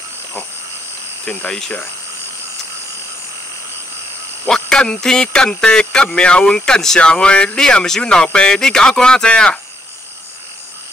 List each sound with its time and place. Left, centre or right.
1.2 s speech: centre
4.5 s a sound: centre
6.1 s speech: centre